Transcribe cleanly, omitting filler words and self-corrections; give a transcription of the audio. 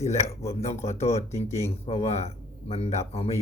ที่แล้วผมต้องขอโทษจริง ๆ เพราะว่ามันดับเอาไม่